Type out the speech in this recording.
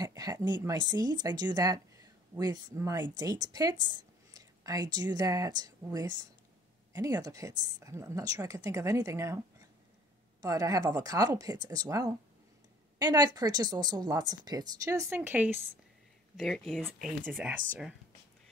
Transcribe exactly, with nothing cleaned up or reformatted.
I need my seeds. I do that with my date pits. I do that with any other pits. I'm, I'm not sure I could think of anything now. But I have avocado pits as well. And I've purchased also lots of pits just in case there is a disaster.